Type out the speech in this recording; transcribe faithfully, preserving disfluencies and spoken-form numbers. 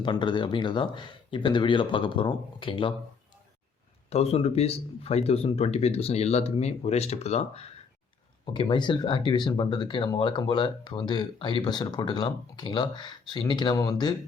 பண்ணுறது அப்படிங்கிறது தான் இப்போ இந்த வீடியோவில் பார்க்க போகிறோம், ஓகேங்களா? Thousand rupees, five thousand, twenty five thousand எல்லாத்துக்குமே ஒரே ஸ்டெப்பு தான். Okay, my self activation பண்ணுறதுக்கு நம்ம வழக்கம் போல் இப்போ வந்து ஐடி பாஸ்வேர்டு போட்டுக்கலாம், ஓகேங்களா? ஸோ இன்றைக்கி நம்ம வந்து